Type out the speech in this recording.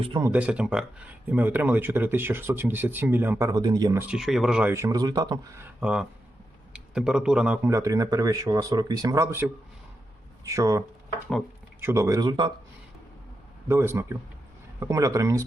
Струму 10 А. І ми отримали 4677 мАч ємності, що є вражаючим результатом. Температура на акумуляторі не перевищувала 48 градусів, що, ну, чудовий результат. До висновків. Акумулятори.